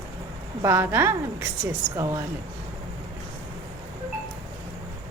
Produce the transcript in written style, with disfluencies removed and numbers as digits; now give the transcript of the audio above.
బాగా మిక్స్ చేసుకోవాలి.